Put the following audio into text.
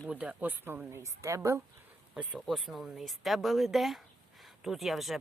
Буде основний стебел. Ось основний стебел іде. Тут я вже